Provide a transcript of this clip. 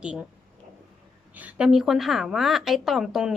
ริงๆ จะมีคนถามว่าไอ้ต่อมตรง